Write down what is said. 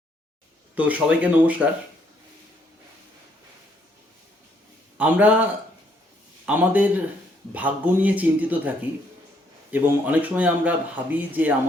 তো সবাইকে নমস্কার। আমরা আমাদের ভাগ্য নিয়ে চিন্তিত থাকি এবং অনেক সময় আমরা ভাবি যে।